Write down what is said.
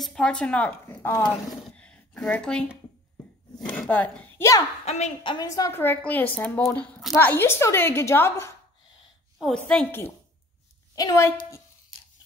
Parts are not correctly, but yeah, I mean it's not correctly assembled, but you still did a good job. Oh, thank you. Anyway.